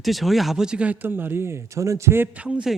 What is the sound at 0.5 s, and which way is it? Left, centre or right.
Speech, right.